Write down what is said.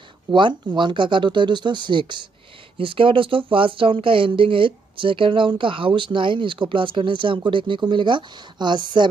1, 1 का कार्ड होता है दोस्तों 6। इसके बाद दोस्तों फर्स्ट राउंड का ending 8, second round का हाउस 9, इसको प्लस करने से हमको देखने को मिलेगा 7।